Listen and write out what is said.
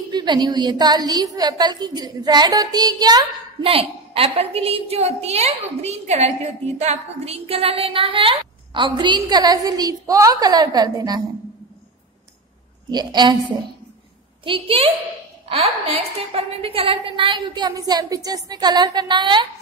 भी बनी हुई है। तो लीफ एप्पल की रेड होती है क्या? नहीं, एप्पल की लीफ जो होती है वो ग्रीन कलर की होती है। तो आपको ग्रीन कलर लेना है और ग्रीन कलर से लीफ को कलर कर देना है, ये ऐसे, ठीक है। अब नेक्स्ट एप्पल में भी कलर करना है क्योंकि हमें सेम पिक्चर्स में कलर करना है।